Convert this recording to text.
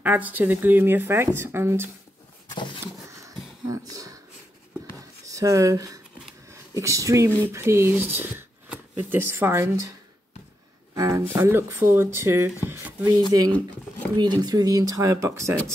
Adds to the gloomy effect, and that's so extremely pleased with this find, and I look forward to reading through the entire box set.